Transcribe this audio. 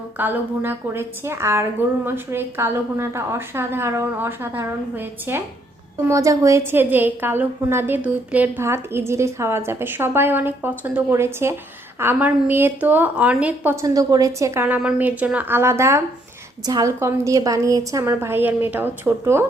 কালো ভুনা করেছে। আর গরুর মাংসের এই কালো ভুনাটা অসাধারণ অসাধারণ হয়েছে। মজা হয়েছে যে কালো ভুনা দিয়ে 2 প্লেট ভাত ইজিলি খাওয়া যাবে। সবাই অনেক পছন্দ করেছে। আমার মেয়ে তো অনেক পছন্দ করেছে, কারণ আমার মেয়ের জন্য আলাদা ঝাল কম দিয়ে বানিয়েছে। আমার ভাইয়ার মেয়েটাও ছোট।